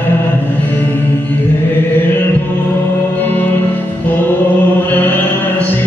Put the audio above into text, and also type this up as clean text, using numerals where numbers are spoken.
Del.